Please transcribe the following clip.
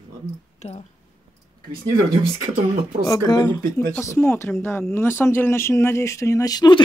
Ладно. Да. К весне вернемся к этому вопросу, когда они петь начнут. Посмотрим, да. Но на самом деле, надеюсь, что не начнут.